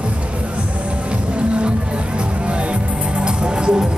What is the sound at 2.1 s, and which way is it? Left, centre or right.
Music, right.